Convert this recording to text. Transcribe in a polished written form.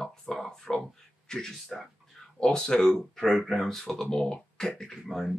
Not far from Chichester. Also, programs for the more technically minded.